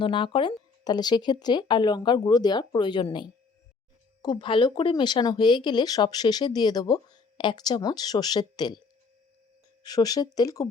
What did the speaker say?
না করেন তাহলে সেক্ষেত্রে আর লঙ্কার গুঁড়ো দেওয়ার প্রয়োজন নেই। খুব ভালো করে মেশানো হয়ে গেলে সব শেষে দিয়ে দেবো 1 চামচ সর্ষের তেল। সর্ষের তেল খুব